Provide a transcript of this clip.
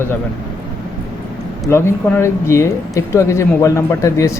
যাবেন। Log in কর্নারে গিয়ে একটু আগে যে মোবাইল নাম্বারটা দিয়েছে।